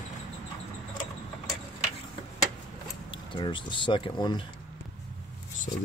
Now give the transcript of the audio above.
There's the second one. So